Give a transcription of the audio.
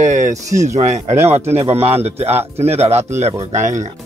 6 juin rẽ wã tɩ nebã maand tɩ a tɩ neda rat n lebg gãenga.